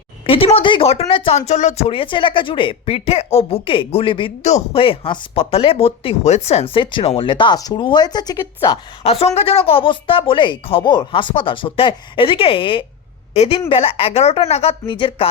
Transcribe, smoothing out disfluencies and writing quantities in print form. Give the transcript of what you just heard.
ইতিমধ্যেই ঘটনায় চাঞ্চল্য ছড়িয়েছে এলাকা জুড়ে। পিঠে ও বুকে গুলিবিদ্ধ হয়ে হাসপাতালে ভর্তি হয়েছেন সেই তৃণমূল নেতা। শুরু হয়েছে চিকিৎসা। আশঙ্কাজনক অবস্থা বলেই খবর হাসপাতাল সূত্রে। এদিকে এদিন বেলা 11টা নাগাদ নিজের।